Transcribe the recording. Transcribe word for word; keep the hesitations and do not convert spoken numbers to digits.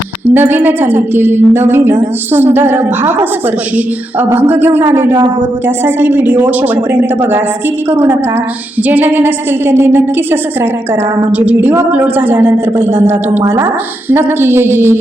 नवीन चालीतील नवीन सुंदर भावस्पर्शी अभंग घेऊन आलेलो आहोत. त्यासाठी व्हिडिओ शेवटपर्यंत बघा, स्किप करू नका. जे नवीन असतील त्यांनी नक्की सबस्क्राईब करा, म्हणजे व्हिडिओ अपलोड झाल्यानंतर पहिल्यांदा तुम्हाला नक्की येईल.